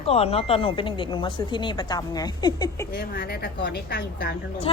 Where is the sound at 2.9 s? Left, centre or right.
Left.